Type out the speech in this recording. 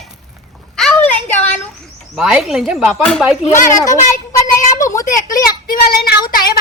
આવું લઈને જવાનું? બાઈક લઈને છે, બાપાનું બાઈક લઈ આવવાનું. મારે તો બાઈક ઉપર નહીં આવું, હું તો એકલી એક્ટિવા લઈને આવું. તારે.